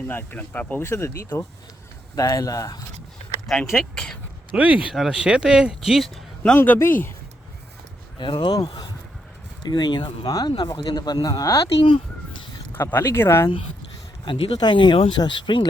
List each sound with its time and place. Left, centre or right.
0.1 s speech: left
0.9 s speech: left
2.1 s speech: left
3.4 s speech: centre
4.5 s speech: centre
6.6 s speech: left
8.2 s speech: left
9.6 s speech: left
12.7 s speech: left
14.3 s speech: left